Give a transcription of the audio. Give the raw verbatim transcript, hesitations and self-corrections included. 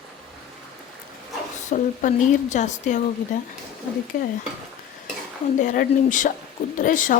ಸ್ವಲ್ಪ ನೀರು ಜಾಸ್ತಿ ಆಗೋಗಿದೆ, ಅದಕ್ಕೆ ಒಂದು ಎರಡು ನಿಮಿಷ ಕುದ್ರೆ. ಶಾವ್.